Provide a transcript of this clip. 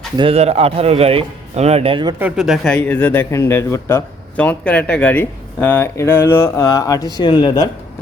2018 গাড়ি। আমরা ড্যাশবোর্ডটা একটু দেখাই। এই যে দেখেন ড্যাশবোর্ডটা, চমৎকার একটা গাড়ি। এটা হলো আর্টিফিশিয়াল লেদার।